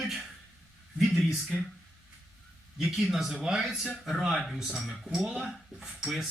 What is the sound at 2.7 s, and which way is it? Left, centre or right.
A man's voice, centre.